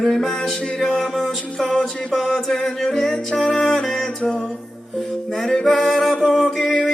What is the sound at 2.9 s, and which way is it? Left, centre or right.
Music, centre.